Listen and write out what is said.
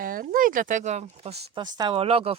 No i dlatego powstało logo.